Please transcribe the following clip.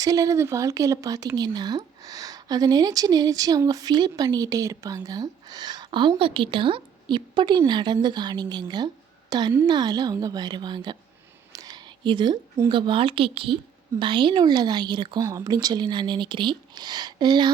சிலரது வாழ்க்கையில் பார்த்தீங்கன்னா அதை நினச்சி நினச்சி அவங்க ஃபீல் பண்ணிக்கிட்டே இருப்பாங்க. அவங்கக்கிட்ட இப்படி நடந்து காணிங்கங்க, தன்னால் அவங்க வருவாங்க. இது உங்கள் வாழ்க்கைக்கு பயனுள்ளதாக இருக்கும் அப்படின்னு சொல்லி நான் நினைக்கிறேன்.